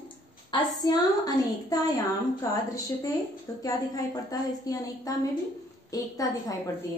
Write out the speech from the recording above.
अस्याम अनेकतायाम का दृश्यते, तो क्या दिखाई पड़ता है इसकी अनेकता में भी? एकता दिखाई पड़ती है।